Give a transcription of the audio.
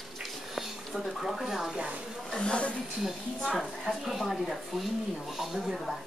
For the Crocodile Gang, another victim of heat stroke has provided a free meal on the riverbank.